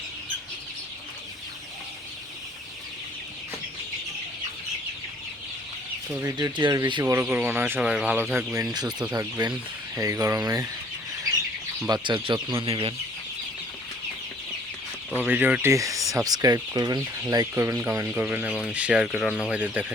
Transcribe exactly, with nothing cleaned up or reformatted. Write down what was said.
তো ভিডিওটি আর বেশি বড় করব না। সবাই ভালো থাকবেন, সুস্থ থাকবেন, এই গরমে বাচ্চার যত্ন নেবেন। তো ভিডিওটি সাবস্ক্রাইব করবেন, লাইক করবেন, কমেন্ট করবেন এবং শেয়ার করে অন্য ভাইদের দেখা।